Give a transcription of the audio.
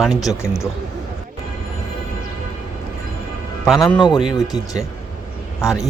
বাণিজ্য কেন্দ্র। পানাম নগরীর ঐতিহ্যে আর।